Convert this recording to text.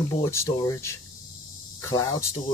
Board storage, cloud storage.